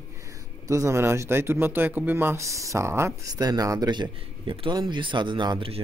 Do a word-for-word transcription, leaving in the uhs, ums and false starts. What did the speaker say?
To znamená, že tady tudma to jakoby má sát z té nádrže. Jak to ale může sát z nádrže?